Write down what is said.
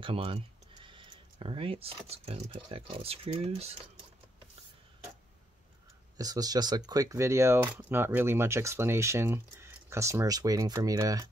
Come on. All right, so let's go ahead and put back all the screws. This was just a quick video, not really much explanation. Customers waiting for me to